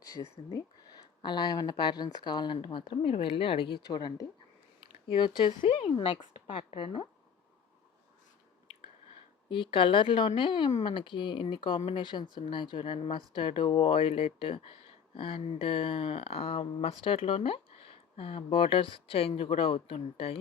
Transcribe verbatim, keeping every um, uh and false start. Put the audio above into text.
వచ్చేసింది. అలా ఏమైనా ప్యాటర్న్స్ కావాలంటే మాత్రం మీరు వెళ్ళి అడిగి చూడండి. ఇది వచ్చేసి నెక్స్ట్ ప్యాటర్న్. ఈ కలర్లోనే మనకి ఎన్ని కాంబినేషన్స్ ఉన్నాయి చూడండి. Mustard, violet and ఆ మస్టర్డ్లోనే బార్డర్స్ చేంజ్ కూడా అవుతుంటాయి.